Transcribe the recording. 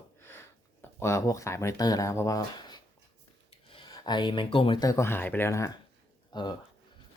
พวกสายมอนิเตอร์แล้วเพราะว่า ไอ้ Mango Monitor ก็หายไปแล้วนะฮะ เออ